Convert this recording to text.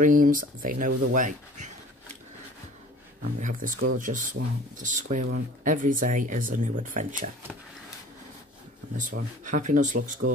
Dreams, they know the way. And we have this gorgeous one, the square one. Every day is a new adventure. And this one, happiness looks